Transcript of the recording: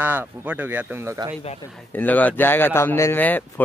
हाँ पोपट हो गया तुम लोग का। सही बात है भाई। इन लोग का जाएगा थंबनेल में।